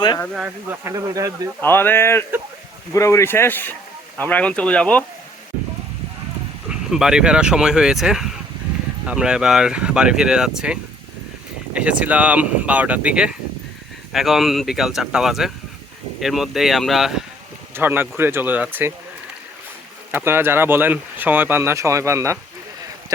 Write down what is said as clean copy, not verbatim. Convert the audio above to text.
আমাদের ঘোরাঘুরি শেষ, আমরা এখন চলে যাব। বাড়ি ফেরার সময় হয়েছে, আমরা এবার বাড়ি ফিরে যাচ্ছি। এসেছিলাম 12টার দিকে, এখন বিকাল 4টা বাজে। এর মধ্যেই আমরা ঝর্ণা ঘুরে চলে যাচ্ছি। আপনারা যারা বলেন সময় পান না, সময় পান না।